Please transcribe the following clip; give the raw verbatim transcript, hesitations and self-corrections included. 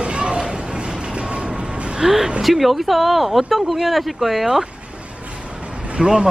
지금 여기서 어떤 공연 하실 거예요? 드라마.